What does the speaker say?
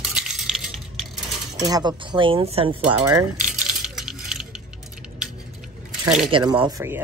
We have a plain sunflower. I'm trying to get them all for you.